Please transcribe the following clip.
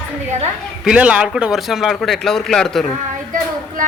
ఉంది కదా. పిల్లలు ఆడుకుంటే, వర్షంలో ఆడుకుంటే ఎట్లా ఉరుకులు ఆడుతారు? ఇద్దరు.